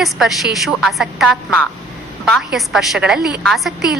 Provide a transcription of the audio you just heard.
ಸ್ಪರ್ಶೇಶು ಅಸಕ್ತಾತ್ಮ, ಬಾಹ್ಯ ಸ್ಪರ್ಶಗಳಲ್ಲಿ ಆಸಕ್ತಿ.